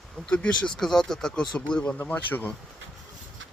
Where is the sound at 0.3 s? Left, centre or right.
Centre.